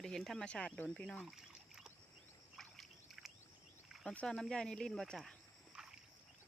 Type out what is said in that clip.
ได้เห็นธรรมชาติโดนพี่น้อง ออนซอนนำยายนิลินบ่จ้ะ